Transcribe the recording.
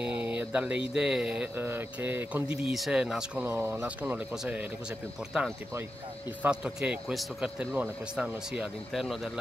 E dalle idee che condivise nascono le cose più importanti. Poi il fatto che questo cartellone quest'anno sia all'interno